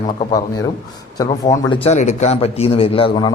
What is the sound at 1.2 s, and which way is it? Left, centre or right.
A man's voice, centre.